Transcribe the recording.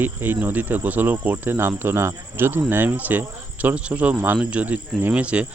এই নদীতে গোসলও করতে নামতো না। যদি নেমেছে, ছোট ছোট মানুষ যদি নেমেছে।